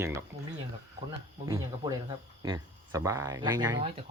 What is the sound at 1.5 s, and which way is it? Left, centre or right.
Speech, centre.